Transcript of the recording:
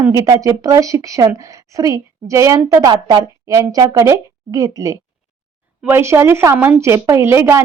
संगीताचे प्रशिक्षण श्री जयंत दातार यांच्याकडे घेतले. वैशाली सामंतचे पहिले गाणे.